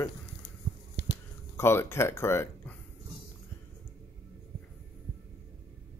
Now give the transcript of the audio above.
Call it cat crack.